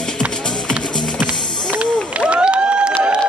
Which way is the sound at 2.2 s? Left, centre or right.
Right.